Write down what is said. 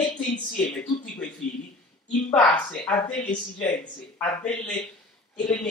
Mette insieme tutti quei fili in base a delle esigenze, a delle elementi.